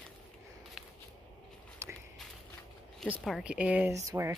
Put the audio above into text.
This park is where I